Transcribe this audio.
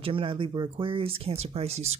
Gemini, Libra, Aquarius, Cancer, Pisces,